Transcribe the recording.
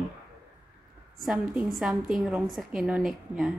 Something something wrong sa kinonek niya.